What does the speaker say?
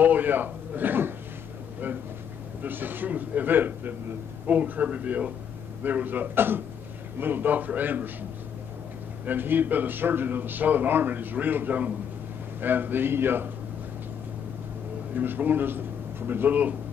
Oh, yeah. And this is a true event in old Kirbyville. There was a little Dr. Anderson, and he had been a surgeon in the Southern Army. He's a real gentleman. And he was going from his little